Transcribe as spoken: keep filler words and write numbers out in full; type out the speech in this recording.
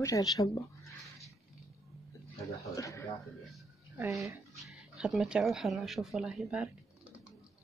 شحال شابة. هذا حر كاع في اليد. إيه، الخدمة تاعو حرة، شوفوا الله يبارك.